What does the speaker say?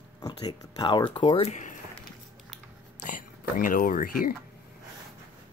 I'll take the power cord and bring it over here.